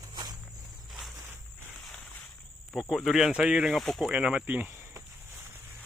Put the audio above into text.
Pokok durian saya dengan pokok yang dah mati ni.